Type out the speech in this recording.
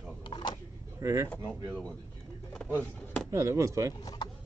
Right here? Nope, the other one. What is Yeah, that one's fine.